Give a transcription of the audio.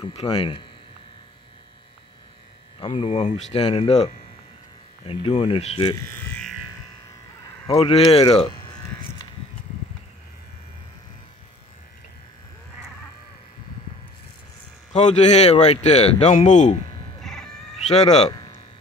Complaining. I'm the one who's standing up and doing this shit. Hold your head up. Hold your head right there. Don't move. Shut up.